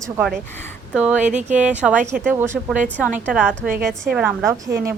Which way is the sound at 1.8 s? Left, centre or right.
Centre.